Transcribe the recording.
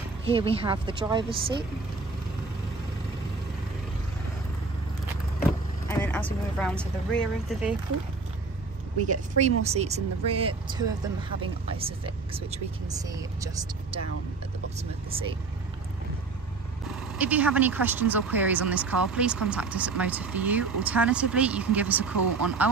Here we have the driver's seat. And then as we move around to the rear of the vehicle, we get three more seats in the rear, two of them having Isofix, which we can see just down at the bottom of the seat. If you have any questions or queries on this car, please contact us at Motor4U. Alternatively, you can give us a call on